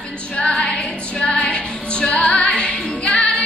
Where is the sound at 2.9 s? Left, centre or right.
Left.